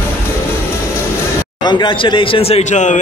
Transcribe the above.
Congratulations, Sir Joel.